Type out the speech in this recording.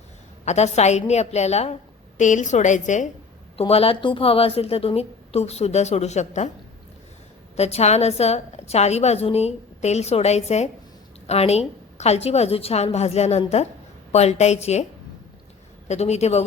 आता साईडनी आपल्याला तेल सोडायचं आहे. तुम्हाला तूप हवं असेल तर तुम्ही तूपसुद्धा सोडू शकता. तर छान असं चारी बाजूनी तेल सोडायचं आहे आणि खालची बाजू छान भाजल्यानंतर पलटायची आहे. तर तुम्ही इथे बघू.